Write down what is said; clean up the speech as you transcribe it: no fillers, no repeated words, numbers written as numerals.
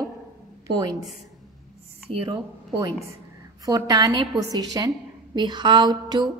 Points. 0 points. For tan A position, we have to